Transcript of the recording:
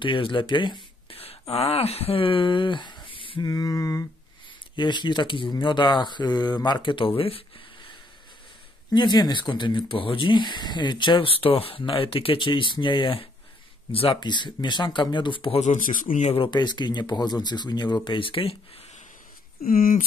Jest lepiej. A jeśli w takich miodach marketowych nie wiemy, skąd ten miód pochodzi. Często na etykiecie istnieje zapis: mieszanka miodów pochodzących z Unii Europejskiej i nie pochodzących z Unii Europejskiej.